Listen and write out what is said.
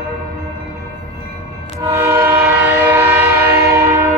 (no speech)